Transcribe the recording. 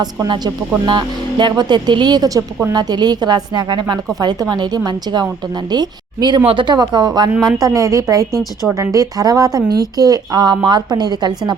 రాసుకున్నా చెప్పుకున్నా, లేకపోతే తెలియక చెప్పుకున్నా తెలియక రాసినా కానీ మనకు ఫలితం అనేది మంచిగా ఉంటుందండి. మీరు మొదట ఒక 1 మంత్ అనేది ప్రయత్నించి చూడండి. తర్వాత మీకే ఆ మార్పు అనేది కలిసిన.